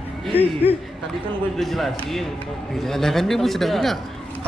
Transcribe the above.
Ih, tadi kan gue udah jelasin. Eh, lavender pun sedap juga.